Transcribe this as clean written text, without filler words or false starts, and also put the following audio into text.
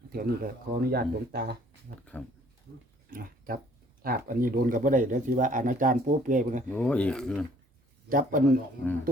เดี๋ยวนี้ก็ขออนุญาตหลวงตา ครับ นะจับภาพอันนี้โดนกับบ่ได้เดี๋ยวสิว่าอาณาจารย์โป๊เปื่อยพุ่นนะ โอ้อีกคือ จับอัน อืม